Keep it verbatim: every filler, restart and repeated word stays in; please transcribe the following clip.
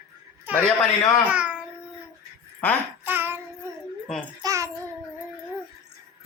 ಬರಿಯಪ್ಪ ನೀನು. ಹಾಂ, ಹ್ಞೂ.